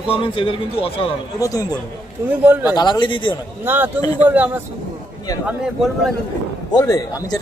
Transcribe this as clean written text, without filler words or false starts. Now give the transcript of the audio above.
Performance এদের কিন্তু অসাধারণ। বলবো, তুমি বলবে। তুমি বলবে। গালাগালি দিয়ে দিও না। না, তুমি বলবে, আমরা শুনবো। আমি বলবো না কিন্তু। বলবে, আমি যেটা।